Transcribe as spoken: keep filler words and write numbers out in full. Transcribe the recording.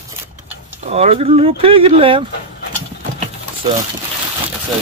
Oh, look at the little piggy lamb. So, I said.